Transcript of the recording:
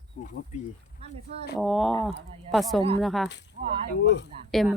ปลูกหัวปี อ๋อ ผสมนะคะ M